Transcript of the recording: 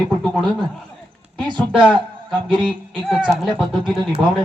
पटू म्हणून ती सुद्धा कामगिरी एक चांगल्या पद्धतीने निभावण्यात.